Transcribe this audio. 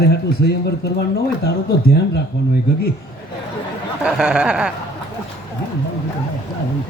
હાટું સંયમવર કરવાનું ન હોય, તારું તો ધ્યાન રાખવાનું હોય ગગી.